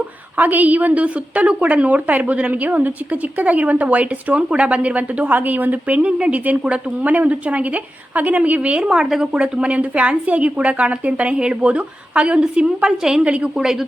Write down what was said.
ಹಾಗೆ ಈ ಒಂದು ಸುತ್ತಲೂ ಕೂಡ ನೋಡ್ತಾ ಇರ್ಬೋದು, ನಮಗೆ ಒಂದು ಚಿಕ್ಕ ಚಿಕ್ಕದಾಗಿರುವಂತಹ ವೈಟ್ ಸ್ಟೋನ್ ಕೂಡ ಬಂದಿರುವಂತದ್ದು. ಹಾಗೆ ಈ ಒಂದು ಪೆಂಡೆಂಟ್ ನ ಡಿಸೈನ್ ಕೂಡ ತುಂಬಾನೇ ಒಂದು ಚೆನ್ನಾಗಿದೆ. ಹಾಗೆ ನಮಗೆ ವೇರ್ ಮಾಡಿದಾಗ ಕೂಡ ತುಂಬಾನೇ ಒಂದು ಫ್ಯಾನ್ಸಿಯಾಗಿ ಕೂಡ ಕಾಣುತ್ತೆ ಅಂತಾನೆ ಹೇಳ್ಬೋದು. ಹಾಗೆ ಒಂದು ಸಿಂಪಲ್ ಚೈನ್ಗಳಿಗೂ ಕೂಡ ಇದು.